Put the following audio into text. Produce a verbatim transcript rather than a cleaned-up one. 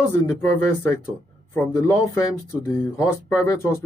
In the private sector, from the law firms to the hos- private hospitals.